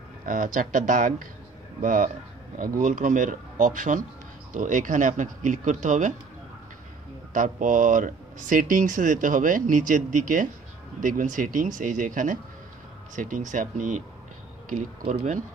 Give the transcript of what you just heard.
চারটা দাগ বা গুগল ক্রোমের অপশন, তো এখানে আপনাকে ক্লিক করতে হবে। তারপর সেটিংসে যেতে হবে, নিচের দিকে দেখবেন সেটিংস, এই যে এখানে সেটিংসে আপনি ক্লিক করবেন।